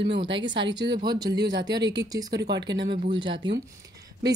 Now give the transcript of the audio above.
में होता है कि सारी चीज़ें बहुत जल्दी हो जाती है और एक एक चीज़ को रिकॉर्ड करना मैं भूल जाती हूँ।